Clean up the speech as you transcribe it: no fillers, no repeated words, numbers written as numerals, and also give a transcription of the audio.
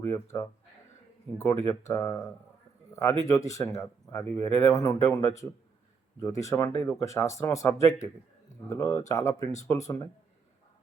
చెప్తా, ఇంకోటి చెప్తా, అది జ్యోతిష్యం కాదు. అది వేరేదేమైనా ఉంటే ఉండొచ్చు. జ్యోతిష్యం అంటే ఇది ఒక శాస్త్రం, సబ్జెక్ట్ ఇది. ఇందులో చాలా ప్రిన్సిపల్స్ ఉన్నాయి.